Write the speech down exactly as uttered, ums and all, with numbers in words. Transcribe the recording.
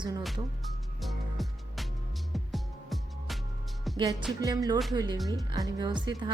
होतो. गॅसची flame low ठेवली मी आणि व्यवस्थित हा.